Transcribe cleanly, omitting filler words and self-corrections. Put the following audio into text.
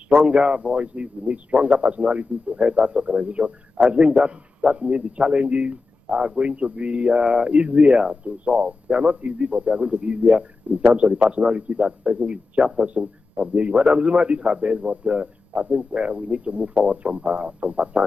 Stronger voices, we need stronger personalities to head that organization. I think that means the challenges are going to be easier to solve. They are not easy, but they are going to be easier in terms of the personality that person is chairperson of the AU. Madam Zuma did her best, but I think we need to move forward from her time.